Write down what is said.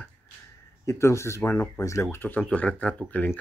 Y entonces, bueno, pues le gustó tanto el retrato que le